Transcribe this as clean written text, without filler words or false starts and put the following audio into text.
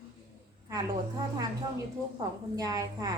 ค่ะโหลดเข้าทางช่อง YouTube ของคุณยายค่ะ